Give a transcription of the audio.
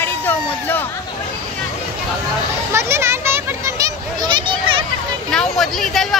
ಮಾಡಿದ್ದು ಮೊದಲು. ಮೊದಲು ನಾನು ಭಯ ಪಡ್ಕೊಂಡೆ, ಈಗ ನೀನು ಭಯ ಪಡ್ಕೊಂಡೆ. ನಾವು ಮೊದಲು ಇದಲ್ವಾ.